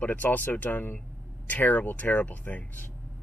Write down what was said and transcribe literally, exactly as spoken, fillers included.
But it's also done terrible, terrible things.